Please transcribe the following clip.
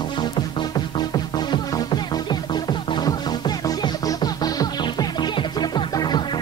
(no speech)